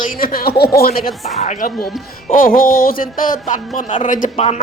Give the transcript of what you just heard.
ยนะโอ้โหนากาตาครับผม โอ้โห เซนเตอร์ตัดบอลอะไรจะปาน